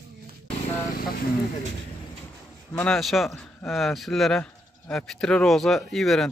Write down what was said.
Mana şu sizlere pitre roza iberen.